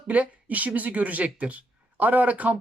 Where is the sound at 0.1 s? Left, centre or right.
Right.